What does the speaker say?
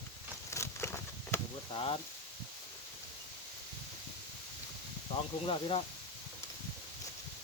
เบิดสาร สองถุงแล้วพี่น้อง